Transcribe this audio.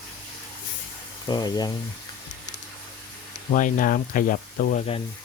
ก็ยัง ว่ายน้ำขยับตัวกัน